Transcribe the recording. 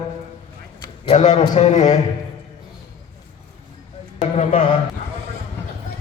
ಎಲ್ಲರೂ ಸೇರಿ ಕಾರ್ಯಕ್ರಮ.